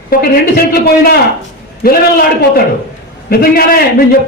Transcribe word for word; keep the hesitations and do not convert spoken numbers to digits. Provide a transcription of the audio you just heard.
ఒక రెండు సెంట్లు పోయినా విలవిలలాడిపోతాడు. నిజంగానే మేము.